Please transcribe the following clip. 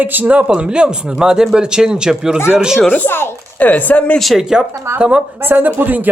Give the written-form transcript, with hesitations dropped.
İçin ne yapalım biliyor musunuz? Madem böyle challenge yapıyoruz, yarışıyoruz. Milkshake. Evet, sen milkshake yap. Tamam. Tamam. Sen de puding.